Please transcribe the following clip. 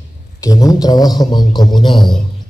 Que en un trabajo mancomunado.